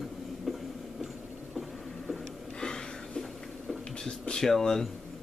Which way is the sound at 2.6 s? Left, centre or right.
Centre.